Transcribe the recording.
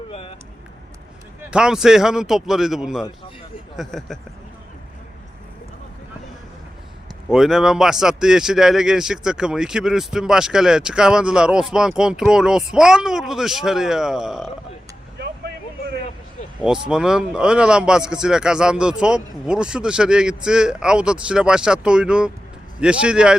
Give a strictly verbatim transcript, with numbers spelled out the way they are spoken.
Tam Seyhan'ın toplarıydı bunlar. Oyunu hemen başlattı Yeşilyayla Gençlik takımı. iki bir üstün Başkale. Çıkamadılar. Osman kontrol. Osman vurdu dışarıya. Osman'ın ön alan baskısıyla kazandığı top vuruşu dışarıya gitti. Out atışıyla başlattı oyunu. Yeşilyayla.